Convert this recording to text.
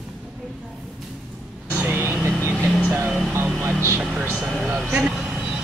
Saying that you can tell how much a person loves.